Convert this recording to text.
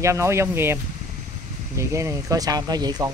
Dám nói giống như em. Thì cái này có sao có vậy còn.